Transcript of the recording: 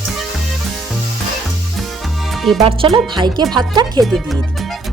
এবার চলো ভাইকে ভাতটা খেতে দিয়ে দিই।